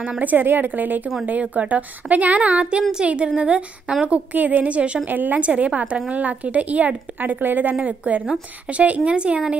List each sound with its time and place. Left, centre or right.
0.2 s a woman's voice: right